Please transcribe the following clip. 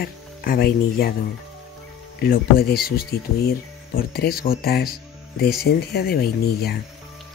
Avainillado. Lo puedes sustituir por 3 gotas de esencia de vainilla.